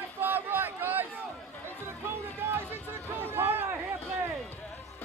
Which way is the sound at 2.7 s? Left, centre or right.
Right.